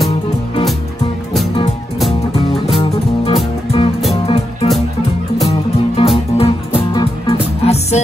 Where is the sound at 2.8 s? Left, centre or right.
Left.